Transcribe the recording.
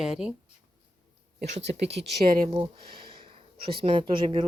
Якщо це Petit Cherry, бо щось мене теж беруть.